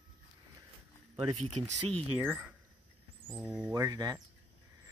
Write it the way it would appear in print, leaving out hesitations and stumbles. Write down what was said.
But if you can see here, where's that?